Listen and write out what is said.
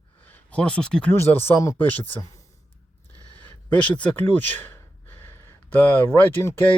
Хорсовський ключ зараз саме пишеться. Пишеться ключ. Та writing.